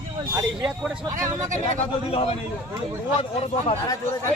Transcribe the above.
আরে ইয়ে করে সব। দিলে হবে না, ওর দোষ আছে।